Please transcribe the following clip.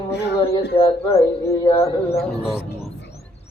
মনে করিয়ে সেহাত বাড়াইছি ইয়া আল্লাহ।